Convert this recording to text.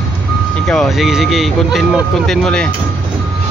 Ikaw, sige, sige, content mo na.